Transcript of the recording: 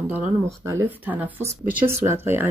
جانداران مختلف تنفس به چه صورت‌های.